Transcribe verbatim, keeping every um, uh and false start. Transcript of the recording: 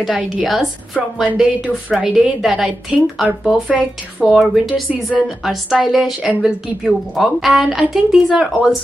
Ideas from Monday to Friday that I think are perfect for winter season, are stylish and will keep you warm. And I think these are also